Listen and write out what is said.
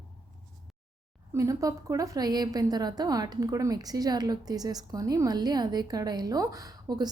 మినపప్పు కూడా ఫ్రై అయిపోయిన తర్వాత వాటిని కూడా మిక్సీ జార్లోకి తీసేసుకొని మళ్ళీ అదే కడాయిలో ఒక